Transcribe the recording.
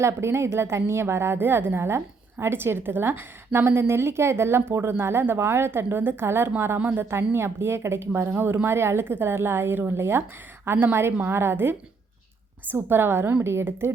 அப்படின்னா இதில் தண்ணியே வராது. அதனால அடித்து எடுத்துக்கலாம். நம்ம இந்த நெல்லிக்காய் இதெல்லாம் போடுறதுனால அந்த வாழைத்தண்டு வந்து கலர் மாறாமல் அந்த தண்ணி அப்படியே கிடைக்கும் பாருங்கள். ஒரு மாதிரி அழுக்கு கலரில் ஆயிரும் இல்லையா, அந்த மாதிரி மாறாது, சூப்பராக வரும். இப்படி எடுத்து.